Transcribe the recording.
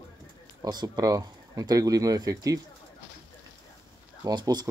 asupra întregului meu efectiv. V-am spus că